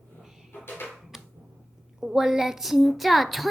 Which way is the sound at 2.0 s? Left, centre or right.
Centre.